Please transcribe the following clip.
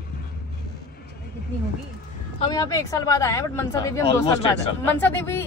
कितनी होगी? हम यहाँ पे एक साल बाद आए हैं, बट मनसा देवी हम 2 साल बाद आए। मनसा देवी।